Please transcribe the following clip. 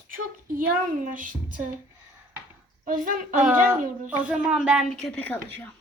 Çok iyi anlaştı. O yüzden ayıramıyoruz. O zaman ben bir köpek alacağım.